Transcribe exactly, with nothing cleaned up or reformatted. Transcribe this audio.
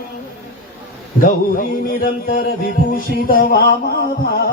ഗൗരി നിരന്തര വിഭൂഷിത വാമഭാ.